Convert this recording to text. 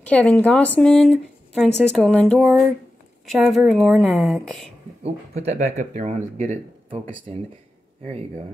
Kevin Gausman, Francisco Lindor, Trevor Larnach. Oh, put that back up there. I want to get it focused in. There you go.